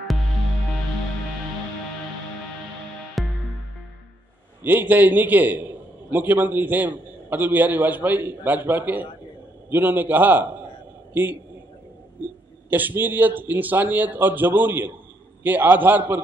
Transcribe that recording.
यही थे, इन्हीं के मुख्यमंत्री थे अटल बिहारी वाजपेयी भाजपा के, जिन्होंने कहा कि कश्मीरियत, इंसानियत और जमहूरियत के आधार पर।